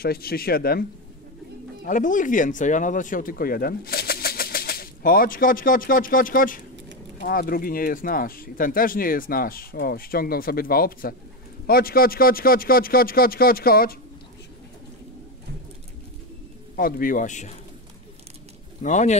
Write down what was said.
6, 3, 7. Ale było ich więcej, a nadal się tylko jeden. Chodź, chodź, chodź, chodź, chodź, chodź. A drugi nie jest nasz. I ten też nie jest nasz. O, ściągnął sobie dwa obce. Chodź, chodź, chodź, chodź, chodź, chodź, chodź, chodź, chodź. Odbiła się. No nie.